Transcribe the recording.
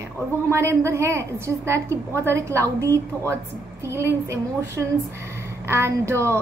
और वो हमारे अंदर है। It's just that कि बहुत सारे cloudy thoughts, feelings, emotions and